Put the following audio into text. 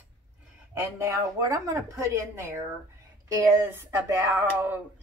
And now what I'm going to put in there is about